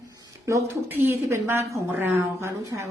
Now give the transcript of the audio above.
รกทุกที่ที่เป็นบ้านของเราค่ะลูกชาย